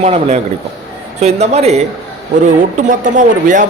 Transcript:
விலையாக கிடைக்கும். ஸோ இந்த மாதிரி ஒரு ஒட்டுமொத்தமாக ஒரு வியாபாரம்.